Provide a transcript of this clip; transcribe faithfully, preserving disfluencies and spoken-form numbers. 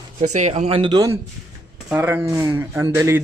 Kasi ang ano doon, parang ang dali.